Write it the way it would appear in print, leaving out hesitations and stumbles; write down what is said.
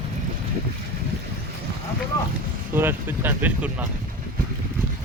Suresh પિત્તાને biscuit નાખે.